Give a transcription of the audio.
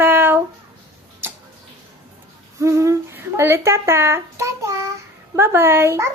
দাও। বলে tata, bye bye.